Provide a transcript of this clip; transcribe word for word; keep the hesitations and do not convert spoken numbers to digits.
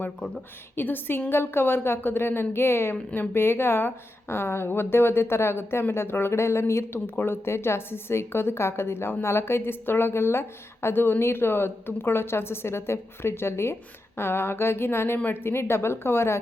ಮಾಡಿಕೊಂಡು. ಇದು ಸಿಂಗಲ್ ಕವರ್ಗೆ ಹಾಕಿದ್ರೆ ನನಗೆ ಬೇಗ ಒದ್ದೆ ಒದ್ದೆ ಥರ ಆಗುತ್ತೆ. ಆಮೇಲೆ ಅದರೊಳಗಡೆ ಎಲ್ಲ ನೀರು ತುಂಬಿಕೊಳ್ಳುತ್ತೆ, ಜಾಸ್ತಿ ಸಿಕ್ಕೋದಕ್ಕೆ ಹಾಕೋದಿಲ್ಲ. ಒಂದು ನಾಲ್ಕೈದು ದಿವಸದೊಳಗೆಲ್ಲ ಅದು ನೀರು ತುಂಬಿಕೊಳ್ಳೋ ಚಾನ್ಸಸ್ ಇರುತ್ತೆ ಫ್ರಿಜ್ಜಲ್ಲಿ. ಹಾಗಾಗಿ ನಾನೇನು ಮಾಡ್ತೀನಿ, ಡಬಲ್ ಕವರ್.